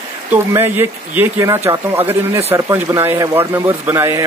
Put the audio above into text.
तो मैं ये कहना चाहता हूँ, अगर इन्होंने सरपंच बनाए हैं, वार्ड मेंबर्स बनाए हैं,